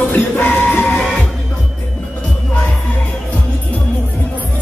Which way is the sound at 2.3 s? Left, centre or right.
Centre.